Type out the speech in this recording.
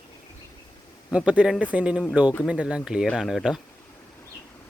32 സെൻറ്റിനും document എല്ലാം clear ആണ് കേട്ടോ.